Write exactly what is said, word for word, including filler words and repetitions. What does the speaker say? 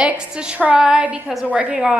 X to try because we're working on.